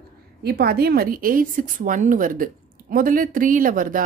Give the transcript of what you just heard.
இப்போ அதே மாதிரி 8 6 1 வருது. முதல்ல 3ல் வருதா?